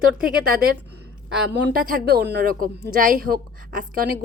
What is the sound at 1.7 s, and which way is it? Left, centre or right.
A woman's voice, right.